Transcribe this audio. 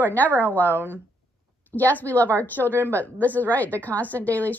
Are never alone. Yes, we love our children, but this is right. The constant daily